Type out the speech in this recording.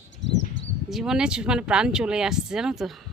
জীবনে মানে প্রাণ চলে আসছে জানো তো।